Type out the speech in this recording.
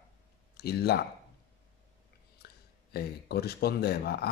Il La corrispondeva.